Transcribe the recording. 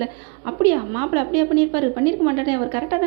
அப்படியா மாப்பிள்ளை அப்படியா பண்ணியிருப்பாரு, பண்ணியிருக்க மாட்டாரே, அவர் கரெக்டாக தான்.